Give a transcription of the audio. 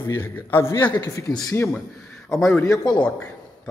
Verga. A verga que fica em cima, a maioria coloca. Tá?